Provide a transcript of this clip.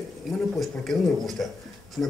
Bueno, pues porque no nos gusta. Es una